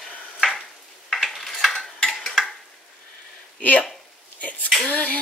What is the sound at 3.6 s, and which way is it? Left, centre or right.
Speech, left.